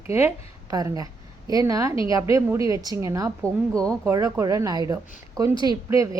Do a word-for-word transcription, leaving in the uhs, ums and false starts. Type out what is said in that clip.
பாருங்கள். ஏன்னா நீங்கள் அப்படியே மூடி வச்சிங்கன்னா பொங்கும், குழ குழன்னு ஆகிடும். கொஞ்சம் இப்படியே.